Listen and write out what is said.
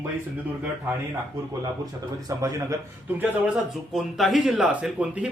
मुंबई, सिंधुदुर्ग, ठाणे, नागपूर, कोल्हापूर, छत्रपती संभाजीनगर, तुमच्या जवळचा कोणताही जिल्हा असेल, कोणतीही.